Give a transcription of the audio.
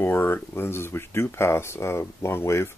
For lenses which do pass long wave.